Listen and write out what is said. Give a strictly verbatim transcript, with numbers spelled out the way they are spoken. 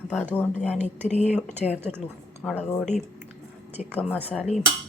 അപ്പോൾ അതുകൊണ്ട് ഞാൻ ഇത്തിരിയേ ചേർത്തിട്ടുള്ളൂ, മുളക് പൊടിയും ചിക്കൻ മസാലയും.